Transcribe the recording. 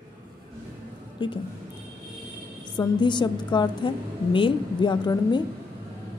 ठीक है, संधि शब्द का अर्थ है मेल। व्याकरण में।